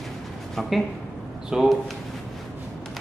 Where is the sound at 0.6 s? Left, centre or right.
Centre.